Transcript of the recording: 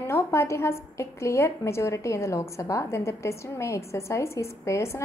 No party has a clear majority in the Lok Sabha, then the President may exercise his personal